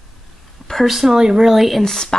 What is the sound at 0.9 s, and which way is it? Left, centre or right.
Speech, centre.